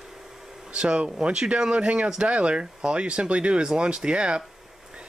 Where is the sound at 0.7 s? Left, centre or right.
Right.